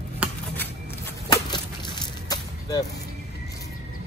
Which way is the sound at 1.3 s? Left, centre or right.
Centre.